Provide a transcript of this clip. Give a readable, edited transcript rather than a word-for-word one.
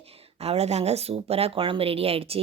அவ்வளோதாங்க, சூப்பராக குழம்பு ரெடி ஆகிடுச்சு.